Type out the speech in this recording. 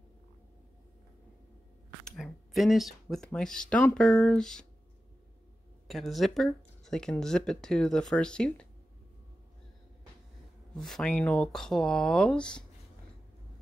I'm finished with my stompers. Got a zipper so I can zip it to the fursuit. Vinyl claws.